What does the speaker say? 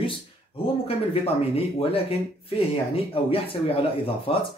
هو مكمل فيتاميني ولكن فيه يعني أو يحتوي على إضافات.